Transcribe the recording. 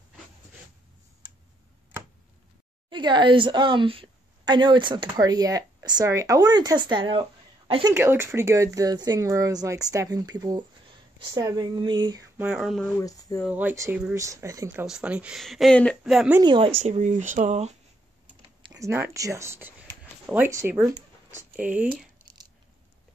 Hey guys, I know it's not the party yet. Sorry. I wanted to test that out. I think it looks pretty good, the thing where I was like stabbing people, stabbing me, my armor with the lightsabers. I think that was funny. And that mini lightsaber you saw is not just a lightsaber, it's a